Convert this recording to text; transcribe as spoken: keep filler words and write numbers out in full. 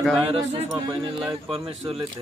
भाइ र सुषमा बहिनीलाई परमेश्वरले।